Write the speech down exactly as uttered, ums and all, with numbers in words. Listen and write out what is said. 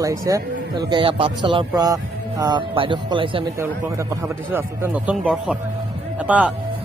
আহিছে তেওঁলোকে এয়া পাঠশালাৰ পৰা বাইদেউসকল আহিছে, আমি তেওঁলোকৰ সৈতে কথা পাতিছো। আচলতে নতুন বৰ্ষত এটা।